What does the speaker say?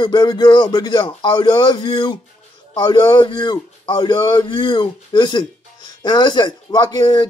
Baby girl, break it down. I love you. I love you. I love you. Listen. And I said, rockin'